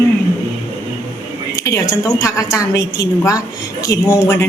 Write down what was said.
เดี๋ยวฉันต้องทักอาจารย์ไปอีกทีหนึ่งว่ากี่โมงวันนั้น